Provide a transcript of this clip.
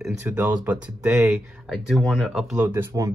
into those. But today I do want to upload this one.